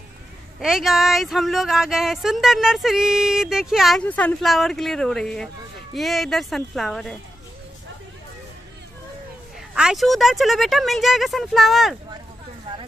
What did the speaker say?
Hey guys, हम लोग आ गए हैं सुंदर नर्सरी। देखिए आयशु सनफ्लावर के लिए रो रही है। ये इधर सनफ्लावर है। आयशु उधर चलो बेटा, मिल जाएगा सनफ्लावर।